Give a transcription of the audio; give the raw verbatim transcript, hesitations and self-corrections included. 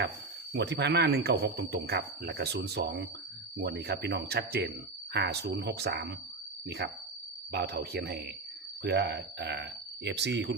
ครับงวดที่ผ่านมาหนึ่งเก้าหกตรงๆครับ แล้วก็ศูนย์สองงวดนี้ครับพี่น้องชัดเจนห้าศูนย์หกสามนี่ครับบ่าวเถาเขียนให้เพื่อ เอฟซีคุณ